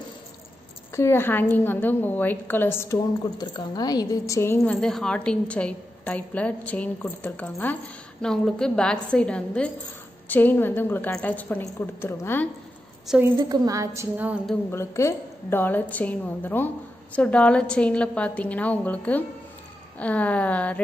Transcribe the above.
கீழே ஹேங்கிங் வந்து உங்கள் white colour stone கொடுத்துருக்காங்க. இது செயின் வந்து ஹார்ட்டின் டைப்பில் செயின் கொடுத்துருக்காங்க. நான் உங்களுக்கு பேக் சைடு வந்து செயின் வந்து உங்களுக்கு அட்டாச் பண்ணி கொடுத்துருவேன். ஸோ இதுக்கு மேட்சிங்காக வந்து உங்களுக்கு டாலர் செயின் வந்துடும். ஸோ டாலர் செயினில் பார்த்தீங்கன்னா உங்களுக்கு.